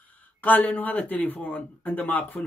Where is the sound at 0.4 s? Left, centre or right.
Left.